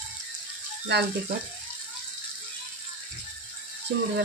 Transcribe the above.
लाल तिखट, चिमूटभर.